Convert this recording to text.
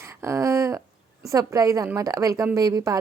Surprise అనమాట. Welcome baby.